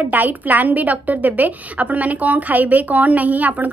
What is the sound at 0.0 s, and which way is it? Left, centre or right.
Speech, right.